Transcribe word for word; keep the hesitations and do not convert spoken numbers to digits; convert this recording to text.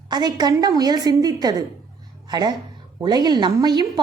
அதை கண்ட முயல் சிந்தித்தது, அட, உலகில் நம்மையும்.